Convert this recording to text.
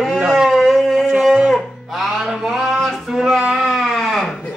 আর মাস তুলা।